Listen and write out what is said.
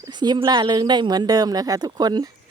ยิ้มร่าเริงได้เหมือนเดิมเลยค่ะทุกคน